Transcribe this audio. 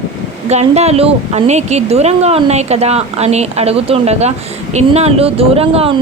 గండాలు అన్నయ్యకి దూరంగా ఉన్నాయి కదా అని అడుగుతుండగా, ఇన్నాళ్ళు దూరంగా ఉన్న.